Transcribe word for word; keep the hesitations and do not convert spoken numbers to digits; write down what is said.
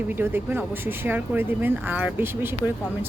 Video দেখবেন অবশ্যই share করে দিবেন আর বেশি বেশি করে কমেন্টস।